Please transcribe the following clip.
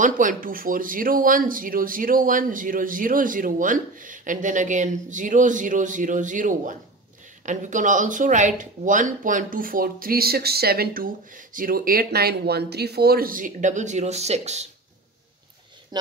1.24010010001 and then again 00001. And we can also write 1.243672089134006.